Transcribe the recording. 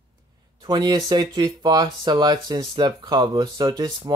20th Century Fox Selection slipcover. So this